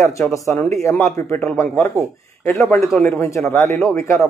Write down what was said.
చౌరస్తా నుండి MRP petrol bunk వరకు ఎడ్ల బండితో నిర్వహించిన ర్యాలీలో వికారాబాద్.